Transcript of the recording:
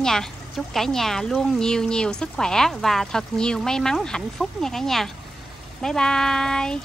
Nhà. Chúc cả nhà luôn nhiều nhiều sức khỏe và thật nhiều may mắn hạnh phúc nha cả nhà. Bye bye.